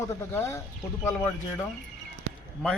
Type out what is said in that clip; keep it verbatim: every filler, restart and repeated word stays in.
మొదటగా పొదుపు అలవాటు చేయడం. మహిళ.